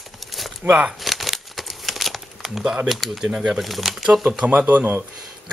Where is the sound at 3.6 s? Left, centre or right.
Centre.